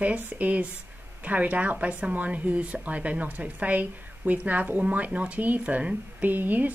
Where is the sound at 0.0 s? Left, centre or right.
Right.